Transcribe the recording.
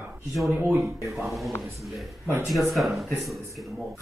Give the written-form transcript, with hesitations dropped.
非常に多い横浜本能ですので、1月からのテストですけども。